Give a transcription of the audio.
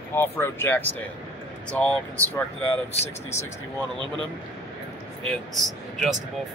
Off-road jackstand. It's all constructed out of 6061 aluminum. It's adjustable.